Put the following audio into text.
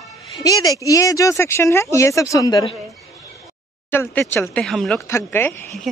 ये देख, ये जो सेक्शन है ये सब सुंदर है। चलते चलते हम लोग थक गए।